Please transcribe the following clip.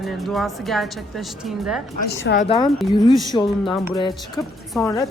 Duası gerçekleştiğinde aşağıdan yürüyüş yolundan buraya çıkıp sonra